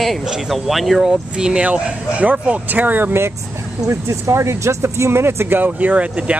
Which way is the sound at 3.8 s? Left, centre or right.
Right.